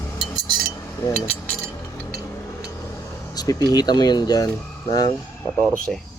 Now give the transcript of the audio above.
Ayan, oh. Tapos pipihitan mo yun dyan ng 14.